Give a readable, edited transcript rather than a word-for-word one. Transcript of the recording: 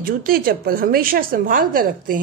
जूते चप्पल हमेशा संभाल कर रखते हैं।